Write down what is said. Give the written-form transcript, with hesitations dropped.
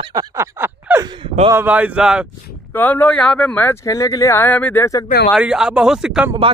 हाँ भाई साहब, तो हम लोग यहाँ पे मैच खेलने के लिए आए हैं। अभी देख सकते हैं हमारी बहुत सी कम।